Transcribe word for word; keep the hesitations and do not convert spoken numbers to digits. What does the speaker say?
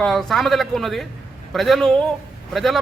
సామెత లెక్క ఉన్నది. ప్రజలు ప్రజల.